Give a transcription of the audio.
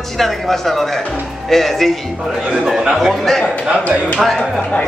いただきましたので、ぜひ。ほんで、はい。